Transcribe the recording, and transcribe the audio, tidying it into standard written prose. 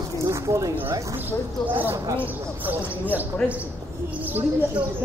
He was falling, right? Hizo esto era muy genial. Por eso quería.